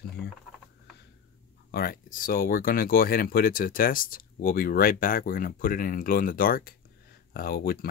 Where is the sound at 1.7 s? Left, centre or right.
Left.